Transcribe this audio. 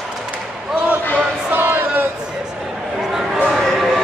Awkward silence!